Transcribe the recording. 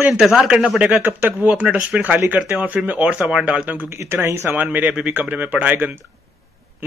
इंतजार करना पड़ेगा कब तक वो अपना डस्टबिन खाली करते हैं और फिर मैं और सामान डालता हूँ, क्योंकि इतना ही सामान मेरे अभी भी कमरे में पड़ा है।